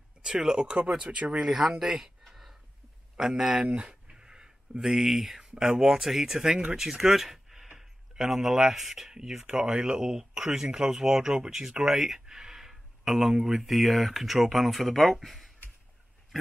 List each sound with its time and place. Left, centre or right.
0.2 s speech: centre; by 1.3 s right
1.3 s speech: centre
2.2 s a sound: centre
3.2 s speech: centre
3.5 s speech: right
4.1 s a sound: centre
5.6 s speech: centre